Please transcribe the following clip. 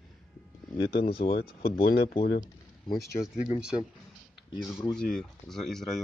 Это называется футбольное поле. Мы сейчас двигаемся из Грузии, из района.